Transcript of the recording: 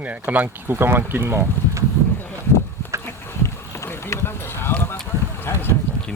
เนี่ยกูกำลังกินหมอก เห็นพี่มาตั้งแต่เช้าแล้วป่ะ ใช่ใช่ กิน